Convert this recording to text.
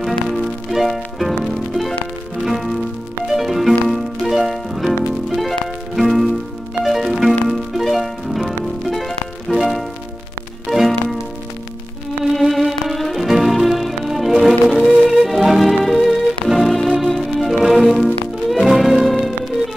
(no speech)